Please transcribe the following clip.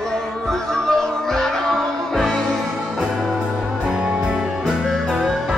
Put your love right on me.